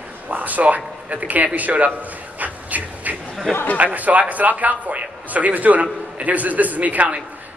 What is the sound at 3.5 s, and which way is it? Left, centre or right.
Speech, left.